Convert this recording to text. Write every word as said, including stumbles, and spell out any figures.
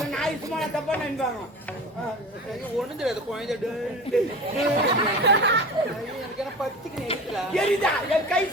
நாய் சும்மா நான் தப்பா நினைப்பாங்க. ஐயோ, ஒண்ணும் தெரியாது குழந்தை. ஐயோ, எனக்கு என்ன பத்திக்கு எரியுதுடா. எரிதா என் கை.